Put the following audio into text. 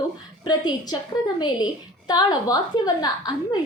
ಪ್ರತಿ ಚಕ್ರದ ಮೇಲೆ ತಾಳವಾದ್ಯವನ್ನ.